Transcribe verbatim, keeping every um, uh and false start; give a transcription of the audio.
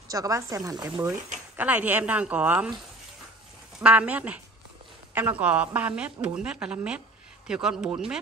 Cho các bác xem hẳn cái mới. Cái này thì em đang có ba mét này. Em đang có ba mét, bốn mét và năm mét. Thì con bốn mét.